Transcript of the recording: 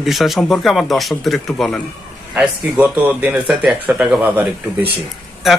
বিষয় সম্পর্কে আমার দর্শকদের একটু বলেন। আজকে গত দিনের চাইতে 100 টাকা বাজার একটু বেশি।